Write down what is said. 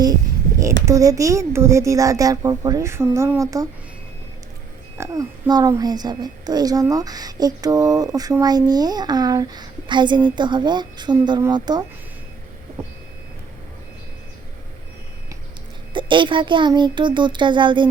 দুধে দিই, দুধে দেওয়ার পর পরই সুন্দর মতো নরম হয়ে যাবে। তো এই জন্য একটু সময় নিয়ে আর ভাইজে নিতে হবে সুন্দর মতো। তো এই ফাঁকে আমি একটু দুধটা জাল দিয়ে।